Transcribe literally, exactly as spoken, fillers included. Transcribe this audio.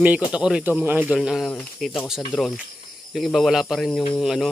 Umiikot ako rito mga idol, na kita ko sa drone. Yung iba wala pa rin yung ano.